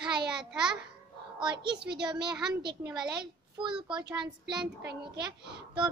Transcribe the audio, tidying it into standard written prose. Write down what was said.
दिखाया था। और इस वीडियो में हम देखने वाले हैं फूल को ट्रांसप्लांट करने के। तो।